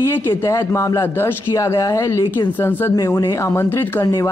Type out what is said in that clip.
के तहत मामला दर्ज किया गया है, लेकिन संसद में उन्हें आमंत्रित करने।